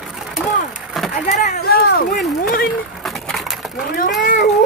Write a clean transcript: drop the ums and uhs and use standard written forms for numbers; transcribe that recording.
Come on. I gotta at least win one. No.